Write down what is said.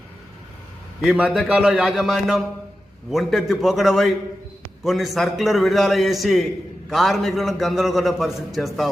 ఈ మధ్యకాలంలో యాజమాన్యం ఒంటెత్తి పోకడవై కొన్ని సర్క్యులర్ విడుదల చేసి కార్మికులను గందరగోళ పరిస్థితి చేస్తూ.